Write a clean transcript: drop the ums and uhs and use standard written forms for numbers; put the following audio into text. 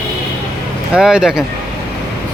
এই দেখেন।